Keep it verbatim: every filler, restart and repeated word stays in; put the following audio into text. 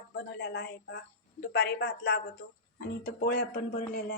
बनवलेला आहे पहा, दुपारी भात लागतो. आणि इथं पोळ्या पण बनवलेल्या.